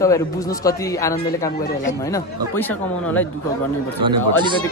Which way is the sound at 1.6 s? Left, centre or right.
Left.